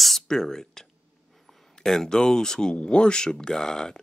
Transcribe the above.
Spirit, and those who worship God